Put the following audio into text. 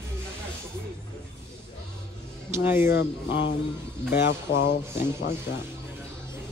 Now your bath cloth, things like that.